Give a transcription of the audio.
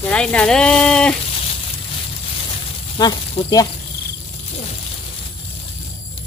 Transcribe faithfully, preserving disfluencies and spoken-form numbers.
Đây nè đấy. Này, một tia.